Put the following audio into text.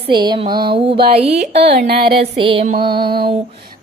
मऊ बाई अनारसे मऊ.